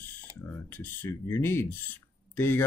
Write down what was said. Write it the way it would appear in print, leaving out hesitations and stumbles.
to suit your needs. There you go.